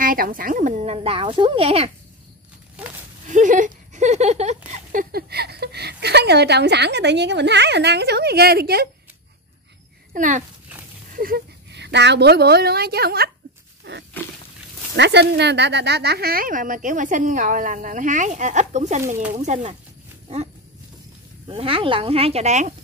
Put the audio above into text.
Ai trồng sẵn thì mình đào sướng ghê ha. Có người trồng sẵn cái tự nhiên cái mình hái mình ăn sướng ghê thiệt chứ. Nè. Đào bụi bụi luôn á chứ không ít. Đã sinh đã hái mà kiểu mà sinh rồi là hái ít cũng sinh mà nhiều cũng sinh nè. Đó. Mình hái một lần hái cho đáng.